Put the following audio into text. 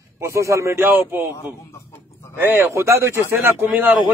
په سوشل میډیا او په خدا دو چې سینا کومینا.